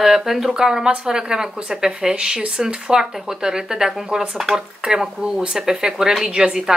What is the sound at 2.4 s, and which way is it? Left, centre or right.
Speech, right.